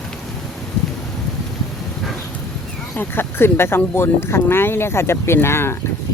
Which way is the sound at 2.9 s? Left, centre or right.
Left.